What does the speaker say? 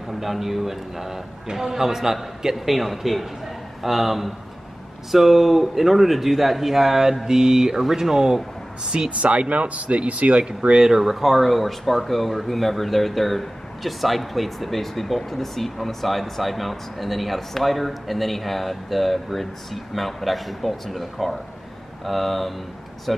Come down you and you know, helmet's not getting paint on the cage. So in order to do that, he had the original seat side mounts that you see like Bride or Recaro or Sparco or whomever. They're just side plates that basically bolt to the seat on the side mounts, and then he had a slider, and then he had the Bride seat mount that actually bolts into the car. So